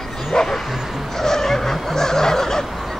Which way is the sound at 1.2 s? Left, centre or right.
Centre.